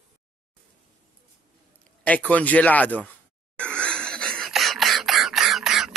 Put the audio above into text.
È congelato.